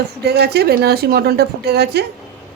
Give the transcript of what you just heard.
ফুটে গেছে, বেনারসি মটনটা ফুটে গেছে।